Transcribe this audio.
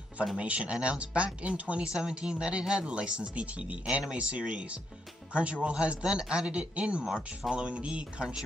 Funimation announced back in 2017 that it had licensed the TV anime series. Crunchyroll has then added it in March following the